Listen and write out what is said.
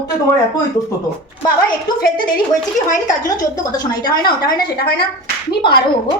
তোমার এত ইতস্তত। বাবা, একটু ফেলতে দেরি হয়েছে কি হয়নি তার জন্য 14 কথা শোনা, এটা হয় না, ওটা হয় না, সেটা হয় না। তুমি পারো গো।